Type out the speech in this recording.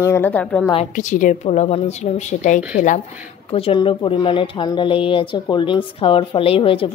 গেলো। তারপরে মা একটু চিড়ের পোলাও বানিয়েছিলাম, সেটাই খেলাম। প্রচণ্ড পরিমাণে ঠান্ডা লেগে গেছে, কোল্ড ড্রিঙ্কস খাওয়ার ফলেই হয়েছে।